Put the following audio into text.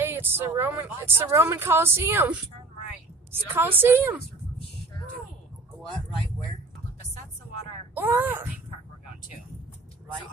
Hey, it's the Roman Coliseum. Turn right. It's the Coliseum. What? Right where? Olympus, that's the water Oh. theme park we're going to. Right.